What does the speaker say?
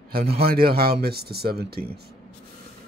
I have no idea how I missed the 17th.